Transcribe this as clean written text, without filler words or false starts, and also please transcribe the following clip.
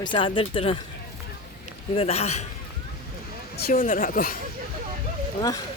벌써 아들들은 이거 다 치우느라고, 어?